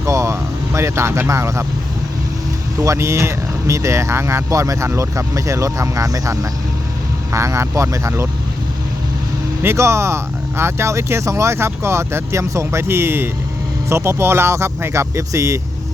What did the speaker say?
ก็ไม่ได้ต่างกันมากแล้วครับ ทุกวันนี้มีแต่หางานป้อนไม่ทันรถครับ ไม่ใช่รถทำงานไม่ทันนะ หางานป้อนไม่ทันรถ นี่ก็เจ้า SK 200ครับ ก็แต่เตรียมส่งไปที่สปปลาวครับ ให้กับ FC.